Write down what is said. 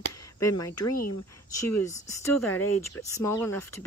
But in my dream, she was still that age, but small enough to